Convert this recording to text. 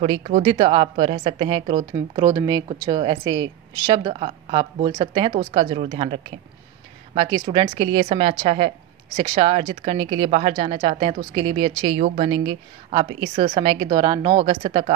थोड़ी क्रोधित आप रह सकते हैं, क्रोध में कुछ ऐसे शब्द आप बोल सकते हैं, तो उसका ज़रूर ध्यान रखें। बाकी स्टूडेंट्स के लिए समय अच्छा है, शिक्षा अर्जित करने के लिए बाहर जाना चाहते हैं तो उसके लिए भी अच्छे योग बनेंगे। आप इस समय के दौरान 9 अगस्त तक।